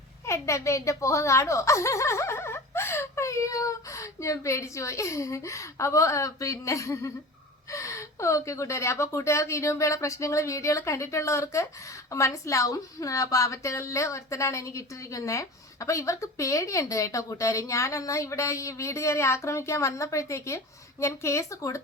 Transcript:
എന്റെ അമ്മ, എന്റെ പുക കാണുമോ? അയ്യോ, ഞാൻ പേടിച്ചു പോയി. അപ്പോൾ പിന്നെ ഓക്കെ കൂട്ടുകാരെ, അപ്പോൾ കൂട്ടുകാർക്ക് ഇതിനു മുമ്പേയുള്ള പ്രശ്നങ്ങൾ വീഡിയോകൾ കണ്ടിട്ടുള്ളവർക്ക് മനസ്സിലാവും. അപ്പോൾ അവറ്റകളിൽ ഒരുത്തനാണ് എനിക്ക് ഇട്ടിരിക്കുന്നത്. അപ്പോൾ ഇവർക്ക് പേടിയുണ്ട് കേട്ടോ കൂട്ടുകാരെ. ഞാനന്ന് ഇവിടെ ഈ വീട് കയറി ആക്രമിക്കാൻ വന്നപ്പോഴത്തേക്ക് ഞാൻ കേസ് കൊടുത്തു.